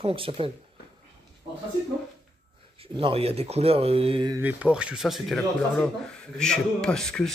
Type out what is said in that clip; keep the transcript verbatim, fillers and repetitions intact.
Comment ça s'appelle? Anthracite, non? Non, il y a des couleurs, les Porsche, tout ça, c'était la couleur là. Je sais pas ce que